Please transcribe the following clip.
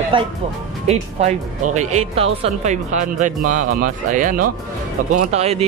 5 po. 8.5. Okay, 8,500 mga kamas. Ayan, no. Pag pumunta kayo dito,